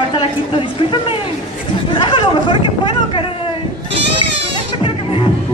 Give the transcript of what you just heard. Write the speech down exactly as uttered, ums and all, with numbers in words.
Ahorita la quito, discúlpeme. Hago lo mejor que puedo, caray. Con esto quiero que me...